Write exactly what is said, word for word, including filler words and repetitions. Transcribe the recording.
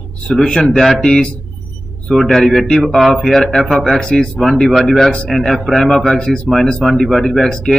Solution, that is, so derivative of here f of x is one divided by x and f prime of x is minus one divided by x.